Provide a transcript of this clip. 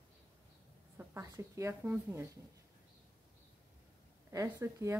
Essa parte aqui é a cozinha, gente. Essa aqui é a